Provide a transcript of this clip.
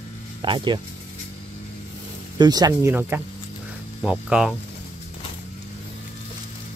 Đã chưa? Tươi xanh như nồi canh. Một con.